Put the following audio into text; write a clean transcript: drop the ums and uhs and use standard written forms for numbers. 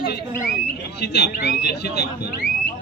जर्सीचा upper, जर्सीचा upper.